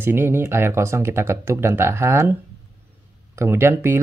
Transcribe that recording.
Sini ini layar kosong, kita ketuk dan tahan. Kemudian pilih.